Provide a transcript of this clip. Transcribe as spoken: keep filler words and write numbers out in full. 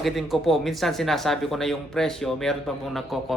Banggitin ko po, minsan sinasabi ko na yung presyo, meron pa pong nagko.